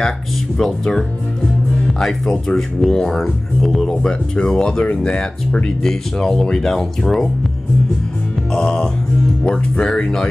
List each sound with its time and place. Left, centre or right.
0.6 s speech: centre
4.0 s speech: centre
5.8 s speech: centre
8.5 s speech: centre
9.4 s speech: left